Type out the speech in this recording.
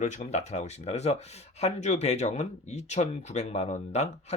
지금 나타나고 있습니다. 그래서 한 주 배정은 2,900만 원당.